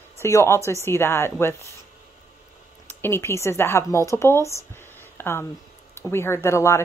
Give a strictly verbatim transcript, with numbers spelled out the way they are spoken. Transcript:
So you'll also see that with any pieces that have multiples. Um, we heard that a lot of